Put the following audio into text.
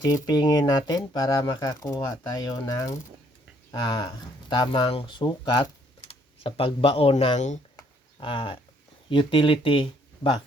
Chippingin natin para makakuha tayo ng tamang sukat sa pagbaon ng utility box.